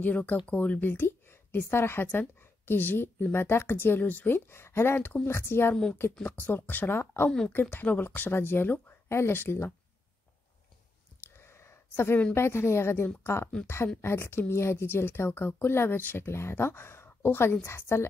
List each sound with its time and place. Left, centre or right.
0.0 s speech: left
4.5 s a woman's voice: left
6.2 s speech: left
7.2 s speech: centre
7.8 s speech: left
11.1 s a sound: left
12.4 s a woman's voice: left